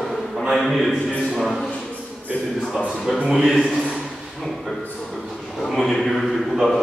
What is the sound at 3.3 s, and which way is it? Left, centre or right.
Speech, centre.